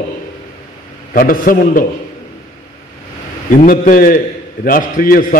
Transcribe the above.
തടസ്സമുണ്ടോ? ഇന്നത്തെ രാഷ്ട്രീയ